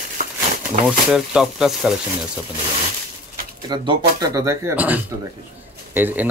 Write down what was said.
নোটসের top class collection নিয়ে আসছে আপনাদের জন্য। এটা দোপাট্টাটা দেখে আর ড্রেসটা দেখে। এই।